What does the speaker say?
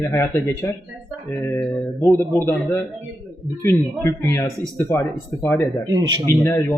Hayata geçer. Buradan da bütün Türk dünyası istifade eder. İnşallah. Binlerce,